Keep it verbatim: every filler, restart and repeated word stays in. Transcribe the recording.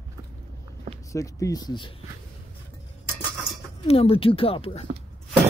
Six pieces. Number two copper.